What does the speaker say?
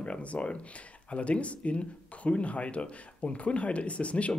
Werden soll. Allerdings in Grünheide. Und Grünheide ist es nicht